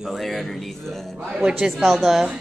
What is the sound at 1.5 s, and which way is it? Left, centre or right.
Speech, centre.